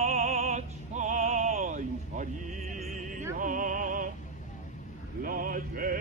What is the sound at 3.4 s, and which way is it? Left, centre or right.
Music, right.